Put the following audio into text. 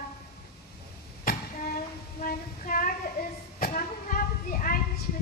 Meine Frage ist, warum haben Sie eigentlich mit